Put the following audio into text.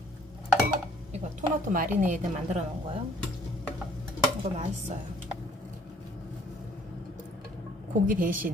이거 토마토 마리네이드 만들어 놓은 거요. 이거 맛있어요. 고기 대신.